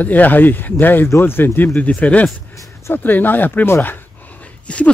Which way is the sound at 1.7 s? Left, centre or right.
Left.